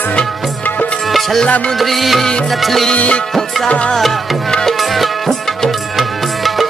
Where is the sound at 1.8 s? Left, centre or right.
Centre.